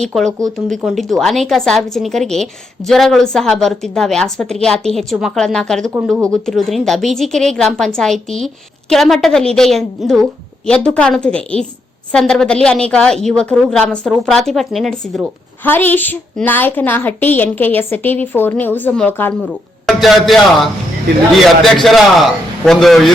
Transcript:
ಕೊಳಕು ತುಂಬಿಕೊಂಡಿದ್ದು ಅನೇಕ ಸಾರ್ವಜನಿಕರಿಗೆ ಜ್ವರಗಳು ಸಹ ಬರುತ್ತಿದ್ದಾವೆ. ಆಸ್ಪತ್ರೆಗೆ ಅತಿ ಹೆಚ್ಚು ಮಕ್ಕಳನ್ನ ಕರೆದುಕೊಂಡು ಹೋಗುತ್ತಿರುವುದರಿಂದ ಬಿಜಿಕೆರೆ ಗ್ರಾಮ ಪಂಚಾಯಿತಿ ಕೆಳಮಟ್ಟದಲ್ಲಿದೆ ಎಂದು ಎದ್ದು ಕಾಣುತ್ತಿದೆ. ಈ ಸಂದರ್ಭದಲ್ಲಿ ಅನೇಕ ಯುವಕರು, ಗ್ರಾಮಸ್ಥರು ಪ್ರತಿಭಟನೆ ನಡೆಸಿದರು. Harish Nayakanahatti, NKS TV 4 news, Molakalmuru. ಪಂಚಾಯತಿಯ ಈ ಅಧ್ಯಕ್ಷರ ಒಂದು.